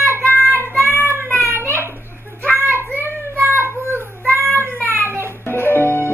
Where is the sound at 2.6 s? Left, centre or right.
Right.